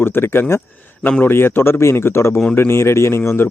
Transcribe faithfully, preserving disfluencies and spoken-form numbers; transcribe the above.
கொடுத்துருக்காங்க. நம்மளுடைய தொடர்பு எண்ணுக்கு தொடர்பு கொண்டு நேரடியாக நீங்கள் வந்து.